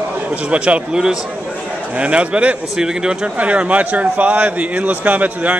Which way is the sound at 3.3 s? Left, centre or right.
Right.